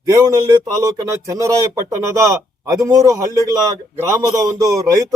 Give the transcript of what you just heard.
ದೇವನಹಳ್ಳಿ ತಾಲೂಕಿನ ಚನ್ನರಾಯಪಟ್ಟಣದ 13 ಹಳ್ಳಿಗಳ ಗ್ರಾಮದ ಒಂದು ರೈತ.